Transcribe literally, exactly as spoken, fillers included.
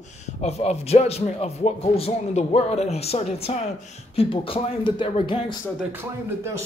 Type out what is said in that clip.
of, of judgment of what goes on in the world at a certain time. People claim that they're a gangster. They claim that they're